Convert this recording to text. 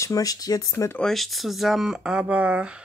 Ich möchte jetzt mit euch zusammen aber